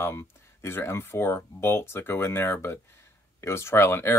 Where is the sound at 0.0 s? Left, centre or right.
Left.